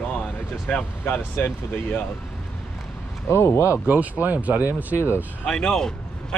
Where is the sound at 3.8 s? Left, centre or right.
Right.